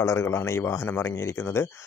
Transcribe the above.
കളറുകളാണ് ഈ വാഹനം ഇറങ്ങിയിരിക്കുന്നത്.